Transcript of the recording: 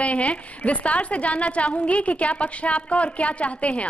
रहे हैं। विस्तार से जानना चाहूंगी कि क्या पक्ष है आपका और क्या चाहते हैं।